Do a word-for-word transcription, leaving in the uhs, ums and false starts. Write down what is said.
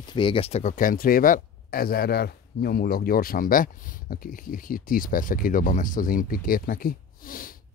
Végeztek a kentrével, ezerrel nyomulok gyorsan be. tíz percre kidobom ezt az impikét neki.